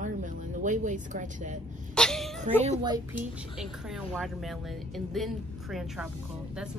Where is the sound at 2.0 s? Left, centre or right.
Centre.